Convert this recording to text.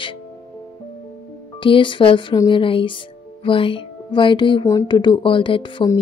Tears fell from your eyes. Why? Why do you want to do all that for me?